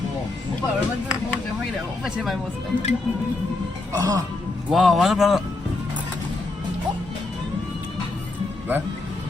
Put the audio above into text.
오빠 얼마 전에 먹었는지 확인해요. 오빠 제일 많이 먹었을 거야. 아, 와, 완전 바로. 어? 왜?